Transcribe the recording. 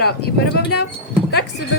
І перебавляв, так себе.